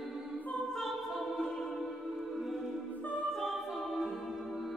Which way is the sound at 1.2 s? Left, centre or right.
Centre.